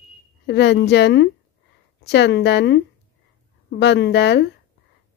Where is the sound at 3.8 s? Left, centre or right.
Left.